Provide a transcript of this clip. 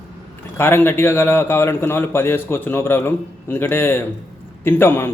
కారం గట్టిగా కావాలనుకున్న వాళ్ళు 10 వేసుకోవచ్చు, నో ప్రాబ్లం. ఎందుకంటే తింటాం మనం.